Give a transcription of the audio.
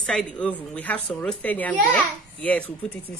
Inside the oven, we have some roasted yam there. Yes, we put it.